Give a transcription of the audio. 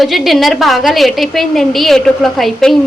రోజు డిన్నర్ బాగా లేట్ అయిపోయిందండి, 8 o'clock అయిపోయింది.